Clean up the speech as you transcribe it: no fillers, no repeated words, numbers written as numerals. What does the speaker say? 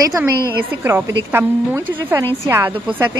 Tem também esse cropped que tá muito diferenciado por R$